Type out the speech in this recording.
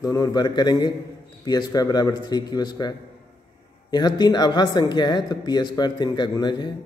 दोनों वर्ग करेंगे तो पी स्क्वायर बराबर 3q square. यहाँ 3 आभास संख्या है तो पी स्क्वायर 3 का गुणज है।